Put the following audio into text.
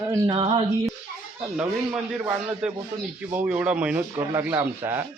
नागी. नवीन मंदिर बांधलं ते पासून इकी भाऊ एवढा मेहनत करू लागला आमचा.